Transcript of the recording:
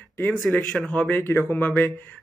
Team selection হবে, কীরকমভাবে।